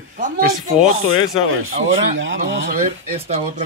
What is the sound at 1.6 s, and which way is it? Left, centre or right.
Speech, right.